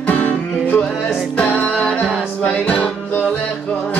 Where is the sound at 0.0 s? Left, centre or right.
Left.